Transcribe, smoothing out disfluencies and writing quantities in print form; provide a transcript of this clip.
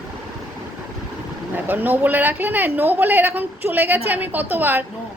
দেখো, নো বলে রাখলে না, নো বলে এরকম চলে গেছে আমি কতবার।